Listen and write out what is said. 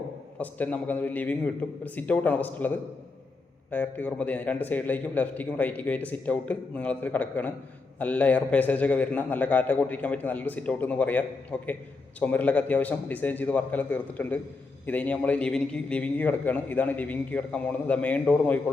First തന്നെ നമുക്കതൊരു living കിട്ടും. ഒരു സിറ്റ് ഔട്ടാണ് ഫസ്റ്റ് ഉള്ളത്. ഡയറക്റ്റ് കയറുമ്പോൾ രണ്ട് സൈഡിലേക്കും ലെഫ്റ്റിക്കും റൈറ്റിക്കുമായിട്ട് സിറ്റ് ഔട്ട് നീളത്തിൽ കിടക്കുകയാണ്. നല്ല എയർ പാസേജൊക്കെ വരുന്ന, നല്ല കാറ്റൊക്കെ കൊണ്ടിരിക്കാൻ പറ്റിയ നല്ലൊരു സിറ്റ് ഔട്ട് എന്ന് പറയാം. ഓക്കെ, ചുമരിലൊക്കെ അത്യാവശ്യം ഡിസൈൻ ചെയ്ത് വർക്കെല്ലാം തീർത്തിട്ടുണ്ട്. ഇതിനി നമ്മൾ ലിവിങ് കിടക്കുകയാണ്. ഇതാണ് ലിവിങ് കിടക്കാൻ പോകുന്നത്. The main door നോക്കിക്കോളൂ.